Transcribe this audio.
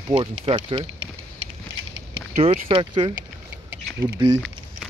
Important factor. Third factor would be